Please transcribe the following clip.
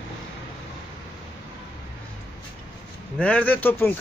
Nerede topun?